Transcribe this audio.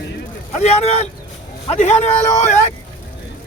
15,000, 15,000.